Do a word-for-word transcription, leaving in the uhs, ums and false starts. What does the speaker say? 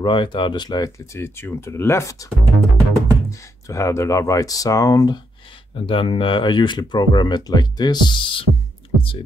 Right, others slightly tuned to the left to have the right sound. And then uh, I usually program it like this. Let's see.